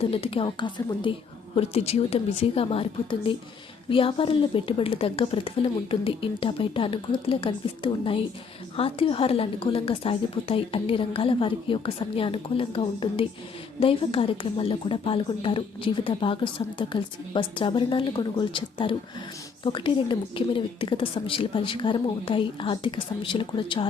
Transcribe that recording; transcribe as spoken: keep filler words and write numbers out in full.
ఉన్నతికి అవకాశం ఉంది. వృత్తి జీవితం బిజీగా మారిపోతుంది. వ్యాపారంలో పెట్టుబడులు తగ్గ ప్రతిఫలం ఉంటుంది. ఇంటా బయట అనుకూలతలు కనిపిస్తూ ఉన్నాయి. ఆస్తి వ్యవహారాలు అనుకూలంగా సాగిపోతాయి. అన్ని రంగాల వారికి ఒక సమయం అనుకూలంగా ఉంటుంది. దైవ కార్యక్రమాల్లో కూడా పాల్గొంటారు. జీవిత భాగస్వామితో కలిసి వస్త్రాభరణాలను కొనుగోలు చేస్తారు. ఒకటి రెండు ముఖ్యమైన వ్యక్తిగత సమస్యలు పరిష్కారం అవుతాయి. ఆర్థిక సమస్యలు కూడా చాలా.